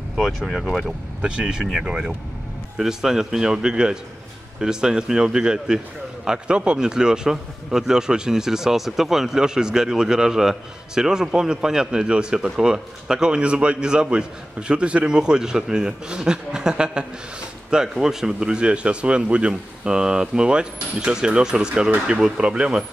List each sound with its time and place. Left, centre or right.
0.1 s speech: centre
1.2 s a man's voice: centre